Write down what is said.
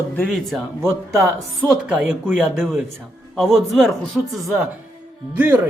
Дивіться, от та сотка, яку я дивився. А от зверху, що це за дира?